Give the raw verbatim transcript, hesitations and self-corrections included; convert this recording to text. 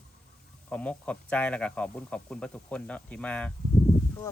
ขอบมกขอบใจแล้วก็ขอบบุญขอบคุณเบิดทุกคนเนาะที่มา ร่วม